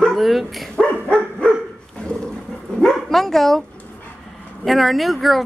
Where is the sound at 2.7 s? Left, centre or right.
Centre.